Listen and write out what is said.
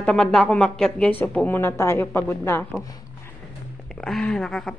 Tamad na ako makyat, guys. Upo muna tayo. Pagod na ako. Ah, nakaka.